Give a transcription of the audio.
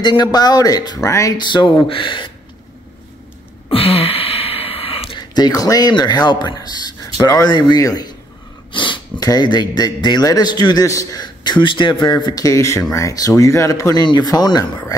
About it, right? So they claim they're helping us, but are they really? Okay, they let us do this two-step verification, right? So you got to put in your phone number, right?